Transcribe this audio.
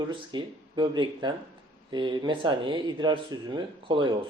Ki böbrekten mesaneye idrar süzümü kolay olsun.